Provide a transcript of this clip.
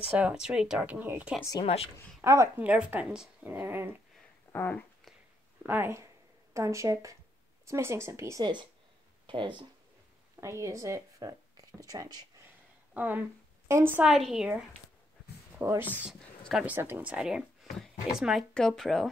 So it's really dark in here. You can't see much. I have like Nerf guns in there, and my gunship. It's missing some pieces because I use it for like the trench. Inside here, of course, there's got to be something inside here, is my GoPro.